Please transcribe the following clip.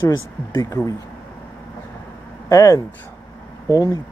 Degree. And only